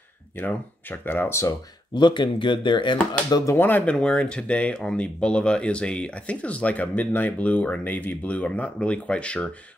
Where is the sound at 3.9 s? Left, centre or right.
Centre.